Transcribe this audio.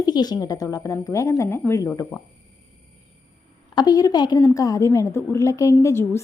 Notification കിട്ടത്തുള്ളൂ. അപ്പോൾ നമുക്ക് വേഗം തന്നെ വീട്ടിലോട്ട് പോകാം. അപ്പോൾ ഈ ഒരു പാക്കിന് നമുക്ക് ആദ്യം വേണ്ടത് ഉരുളക്കിഴങ്ങിന്റെ ജ്യൂസ്.